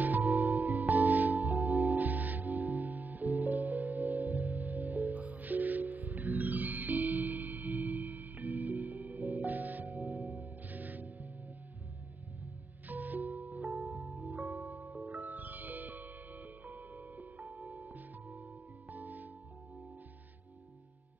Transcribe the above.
(no speech)